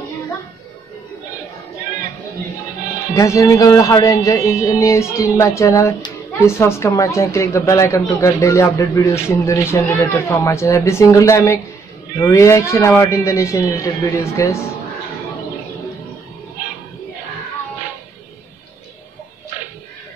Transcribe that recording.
Guys, let me go how to enjoy is new in my channel. Please subscribe my channel, click the bell icon to get daily update videos Indonesian related from my channel. Every single day I make reaction about Indonesian related videos, guys.